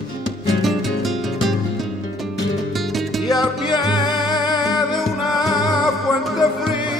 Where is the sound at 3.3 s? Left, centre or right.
Centre.